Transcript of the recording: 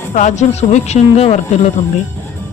రాజ్యం సుభిక్షంగా వర్ధిల్లుతుంది.